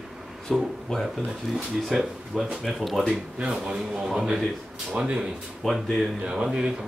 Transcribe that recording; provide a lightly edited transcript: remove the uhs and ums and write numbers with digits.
So what happened actually? You said went for boarding. Yeah, boarding. How many days? One day only. One day only. Yeah, one day only. Come.